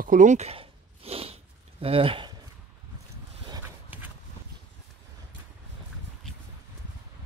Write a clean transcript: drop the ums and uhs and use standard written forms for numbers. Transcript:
Pakolunk.